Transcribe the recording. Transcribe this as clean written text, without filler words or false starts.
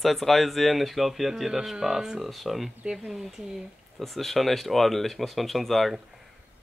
Hochzeitsreihe sehen. Ich glaube, hier hat jeder Spaß. Das ist schon, Definitiv. Das ist schon echt ordentlich, muss man schon sagen.